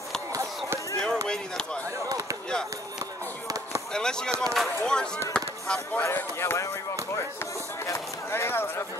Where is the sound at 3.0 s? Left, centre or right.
Right.